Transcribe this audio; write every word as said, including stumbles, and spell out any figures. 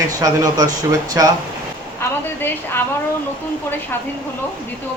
স্বাধীনতার শুভেচ্ছা। আমাদের দেশ আবারও নতুন করে স্বাধীন হলো দ্বিতীয়।